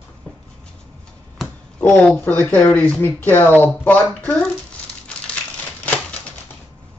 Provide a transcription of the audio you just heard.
Gold for the Coyotes, Mikkel Boedker.